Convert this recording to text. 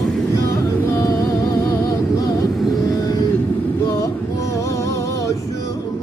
Yaralandı, başım.